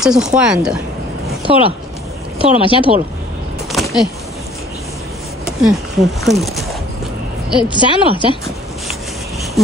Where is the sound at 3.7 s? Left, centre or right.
Centre.